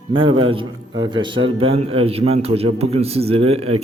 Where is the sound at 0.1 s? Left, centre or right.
Right.